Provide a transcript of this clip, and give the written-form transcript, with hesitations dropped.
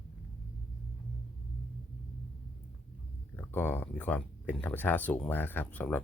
แล้วก็มีความเป็นธรรมชาติสูงมากครับสำหรับ